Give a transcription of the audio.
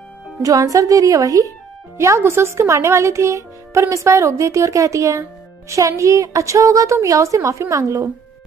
जो आंसर दे रही है वही। याओ गुस्से उसके मारने वाली थी, पर मिस बाई रोक देती और कहती है, शैन जी अच्छा होगा तुम याओ से माफी मांग लो।